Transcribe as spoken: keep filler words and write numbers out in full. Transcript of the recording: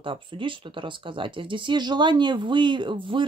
Обсудить, что-то рассказать. А здесь есть желание вы,